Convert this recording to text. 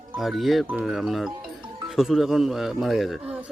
আর ইয়ে আপনার শ্বশুর এখন মারা গেছে? হ্যাঁ।